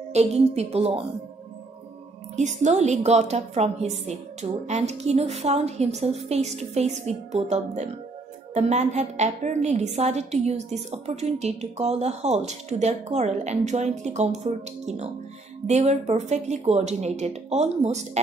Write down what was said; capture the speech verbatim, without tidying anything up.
Egging people on. He slowly got up from his seat too, and Kino found himself face to face with both of them. The man had apparently decided to use this opportunity to call a halt to their quarrel and jointly comfort Kino. They were perfectly coordinated, almost.